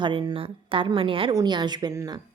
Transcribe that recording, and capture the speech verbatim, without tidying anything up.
ধরেন না, তার মানে আর উনি আসবেন না।